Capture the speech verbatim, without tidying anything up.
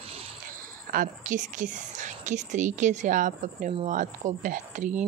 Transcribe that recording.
आप किस किस किस तरीके से आप अपने मवाद को बेहतरीन।